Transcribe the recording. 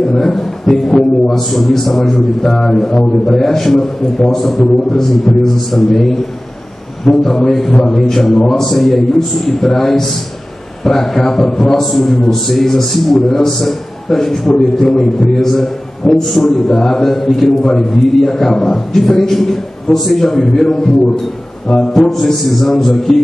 Né? Tem como acionista majoritária a Odebrecht, mas composta por outras empresas também, de um tamanho equivalente à nossa, e é isso que traz para cá, para próximo de vocês, a segurança da gente poder ter uma empresa consolidada e que não vai vir e acabar. Diferente do que vocês já viveram por todos esses anos aqui.